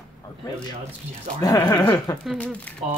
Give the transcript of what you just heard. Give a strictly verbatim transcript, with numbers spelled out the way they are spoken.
Archmage? Heliod's, yes, Archmage.